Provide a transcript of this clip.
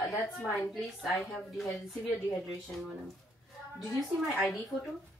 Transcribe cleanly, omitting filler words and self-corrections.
That's mine, please. I have severe dehydration when I'm. Did you see my ID photo?